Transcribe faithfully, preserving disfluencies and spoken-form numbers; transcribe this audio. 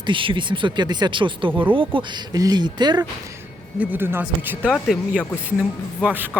тисяча вісімсот п'ятдесят шостого року літер. Не буду назву читати, якось не важка.